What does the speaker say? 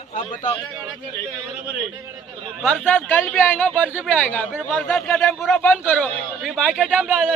आप बताओ, बरसात कल भी आएगा, परसों भी आएगा, फिर बरसात का टाइम पूरा बंद करो, फिर बाकी टाइम।